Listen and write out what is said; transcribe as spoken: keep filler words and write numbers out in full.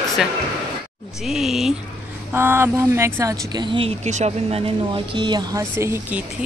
जी हाँ, अब हम मैक्स आ चुके हैं। ईद की शॉपिंग मैंने नोआ की यहाँ से ही की थी।